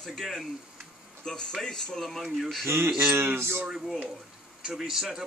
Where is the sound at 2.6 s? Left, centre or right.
Right.